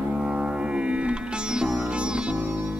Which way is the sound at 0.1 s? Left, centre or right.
Centre.